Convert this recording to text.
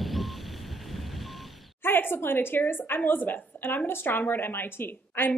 Hi Exoplaneteers, I'm Elizabeth, and I'm an astronomer at MIT. I'm